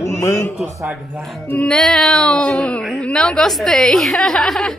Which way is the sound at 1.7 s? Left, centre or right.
Centre.